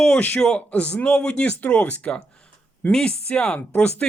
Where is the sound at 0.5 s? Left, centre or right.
Left.